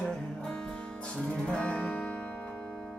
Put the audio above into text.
Tonight.